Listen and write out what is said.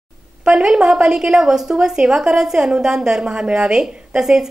पनवेल महापालिकेला वस्तू व सेवा कराचे अनुदान दरमहा मिळावे, तसेच.